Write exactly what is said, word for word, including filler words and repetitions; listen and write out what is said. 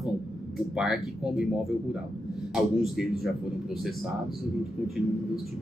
O parque como imóvel rural. Alguns deles já foram processados e a gente continua investigando.